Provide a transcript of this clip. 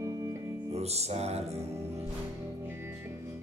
Of silence.